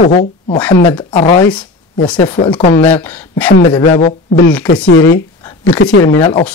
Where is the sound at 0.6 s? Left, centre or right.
Centre.